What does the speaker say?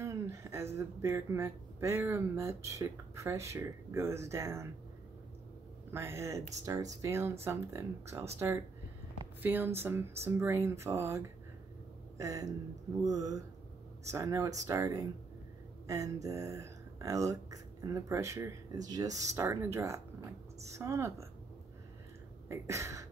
As the barometric pressure goes down, my head starts feeling something, because I'll start feeling some brain fog, and whoa, so I know it's starting. And I look, and the pressure is just starting to drop. I'm like, son of a, like,